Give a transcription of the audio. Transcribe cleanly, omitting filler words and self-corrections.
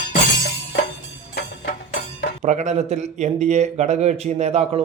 പ്രകടനത്തിൽ NDA ഘടകകക്ഷി നേതാക്കളും.